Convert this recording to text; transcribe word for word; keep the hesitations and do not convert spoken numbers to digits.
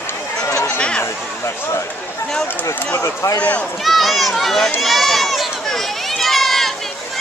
They took him out. To the left side. No, no. With a, with a tight end, with the tight end dragging.